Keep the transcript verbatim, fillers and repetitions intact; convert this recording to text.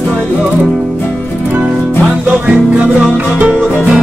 Estoy loco. Cuando me encabrono duro.